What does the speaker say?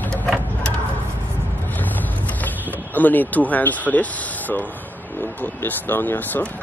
I'm gonna need two hands for this, so we'll put this down here. So.